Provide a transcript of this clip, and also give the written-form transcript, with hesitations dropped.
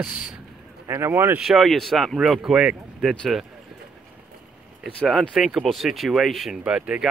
And I want to show you something real quick. It's an unthinkable situation, but they got